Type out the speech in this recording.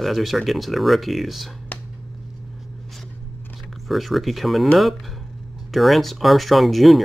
As we start getting to the rookies. First rookie coming up, Dorance Armstrong Jr.